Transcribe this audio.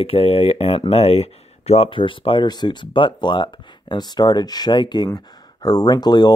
aka Aunt May, dropped her spider suit's butt flap and started shaking her wrinkly